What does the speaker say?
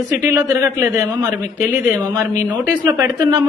సిటీలో తిరగట్లేదేమో, మరి మీకు తెలియదేమో, మరి మీ నోటీస్ లో పెడుతున్నాము.